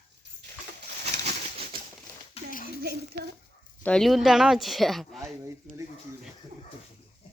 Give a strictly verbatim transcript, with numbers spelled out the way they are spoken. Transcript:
தள்ளி விட்டானா வச்சுக்க. நாய் வயிற்று வலி குச்சிக்குது.